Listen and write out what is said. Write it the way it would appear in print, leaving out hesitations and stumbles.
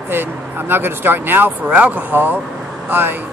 And I'm not going to start now for alcohol. I